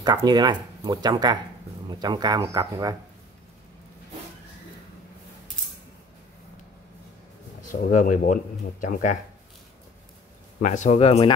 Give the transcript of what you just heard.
Cặp như thế này 100k, 100k một cặp nha các bác. Số G14 100k. Mã số G15.